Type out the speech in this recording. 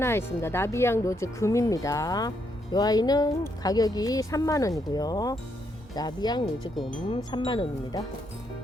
하나 있습니다. 나비양 로즈 금입니다. 이 아이는 가격이 3만원이고요. 나비양 로즈금 3만원입니다.